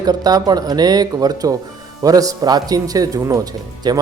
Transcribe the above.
કરતાં પણ અનેક વર્ષ પ્રાચીન છે, જૂનો છે. જેમાં